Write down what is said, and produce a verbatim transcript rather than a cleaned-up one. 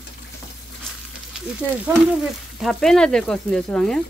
이제 선풍기 다 빼놔야 될 것 같은데요, 사장님?